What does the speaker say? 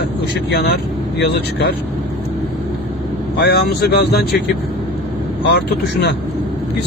Işık yanar, yazı çıkar. Ayağımızı gazdan çekip artı tuşuna bir